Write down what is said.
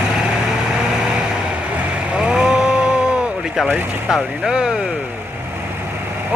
Ua li cas los yeej tsis tawm li na.